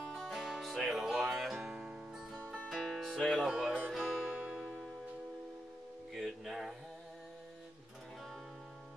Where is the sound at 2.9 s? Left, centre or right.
Centre.